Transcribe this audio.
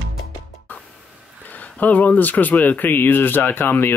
Hello everyone, this is Chris with CricketUsers.com in the